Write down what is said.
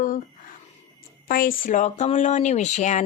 పై శ్లోకంలోని విషయాన్ని.